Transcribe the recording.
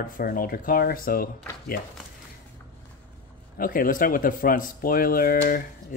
For an older car, so yeah. Okay, let's start with the front spoiler.